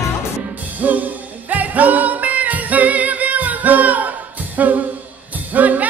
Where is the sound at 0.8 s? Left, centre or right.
Right.